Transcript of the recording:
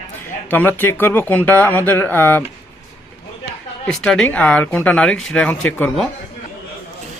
তো আমরা চেক করব কোনটা আমাদের স্টার্টিং আর কোনটা নারিং, সেটা এখন চেক করব।